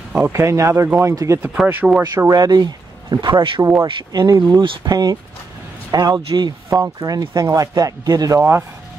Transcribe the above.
Okay, now they're going to get the pressure washer ready and pressure wash any loose paint, algae, funk, or anything like that. Get it off.